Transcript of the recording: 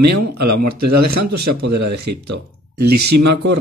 A la muerte de Alejandro, se apodera de Egipto. Lisímaco,